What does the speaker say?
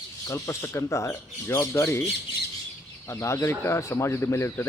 ಕಲ್ಪಿಸ್ತಕ್ಕಂಥ ಜವಾಬ್ದಾರಿ ಆ ನಾಗರಿಕ ಸಮಾಜದ ಮೇಲೆ ಇರ್ತದೆ.